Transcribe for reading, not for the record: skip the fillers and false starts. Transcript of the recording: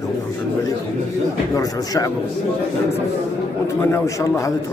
ويرجعوا لملكهم ويرجعوا لشعبهم، ونتمنى ان شاء الله هذه.